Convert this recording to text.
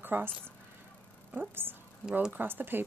Across, oops, roll across the paper.